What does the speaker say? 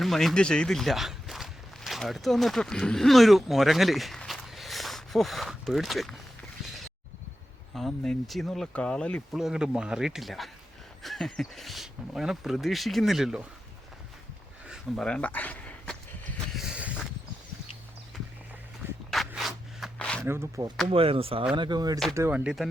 Mind ചെയ്തില്ല. അടുത്ത് വന്നിട്ട് ഒരു മുരങ്ങല്. ഓ, പേടിച്ചു പോയി. ആ നെഞ്ചിന്നുള്ള കാളൽ ഇപ്പോഴും അങ്ങോട്ട് മാറിയിട്ടില്ല. നമ്മളങ്ങനെ പ്രതീക്ഷിക്കുന്നില്ലല്ലോ, ഒന്നും പറയണ്ട. ഞാനിവിടുന്ന് പുറത്തും പോയായിരുന്നു, സാധനമൊക്കെ മേടിച്ചിട്ട് വണ്ടി തന്നെ.